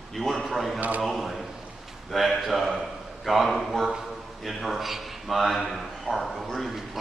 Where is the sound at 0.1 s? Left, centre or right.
Centre.